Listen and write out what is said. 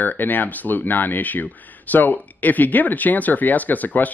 An absolute non-issue. So if you give it a chance, or if you ask us a question,